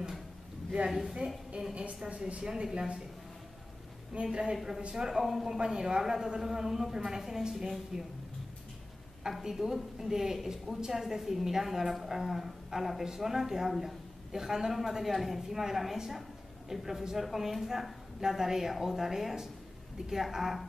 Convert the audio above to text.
Realice en esta sesión de clase. Mientras el profesor o un compañero habla, todos los alumnos permanecen en silencio. Actitud de escucha, es decir, mirando a la persona que habla. Dejando los materiales encima de la mesa, el profesor comienza la tarea o tareas que ha